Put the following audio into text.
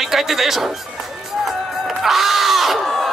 一回転だ。よいしょ。ああ。